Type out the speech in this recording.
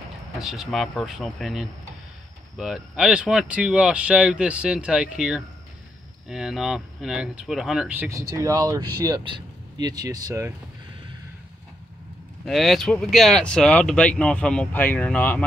That's just my personal opinion. But I just want to show this intake here. And, you know, it's what $162 shipped get you. So that's what we got. So I'll debate on if I'm going to paint it or not.